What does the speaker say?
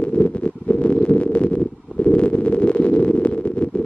(no speech)